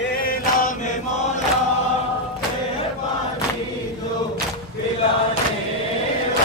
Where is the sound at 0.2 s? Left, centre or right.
Left.